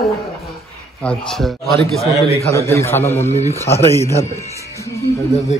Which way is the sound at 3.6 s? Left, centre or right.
Centre.